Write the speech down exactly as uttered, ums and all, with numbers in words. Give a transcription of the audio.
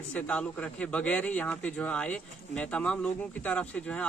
से ताल्लुक़ रखे बगैर ही यहाँ पे जो है आए। मैं तमाम लोगों की तरफ से जो है।